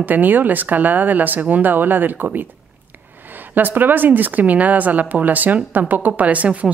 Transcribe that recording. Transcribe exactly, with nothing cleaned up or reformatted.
Contenido la escalada de la segunda ola del COVID. Las pruebas indiscriminadas a la población tampoco parecen funcionar.